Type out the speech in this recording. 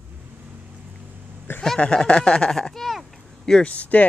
Your stick. Your stick.